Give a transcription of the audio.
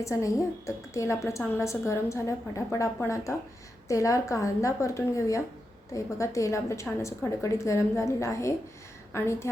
नाही आहे. तर तेल आपलं चांगलं असं गरम झालं, फटाफट आपण आता तेलावर कांदा परतून घेऊया. तर हे बघा, तेल आपलं छान असं खडखडीत गरम झालेलं आहे आणि इथे.